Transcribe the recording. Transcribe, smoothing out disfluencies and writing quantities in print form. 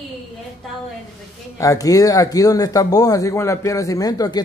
He estado desde pequeña. Aquí donde estás vos, así con la piedra de cemento, aquí.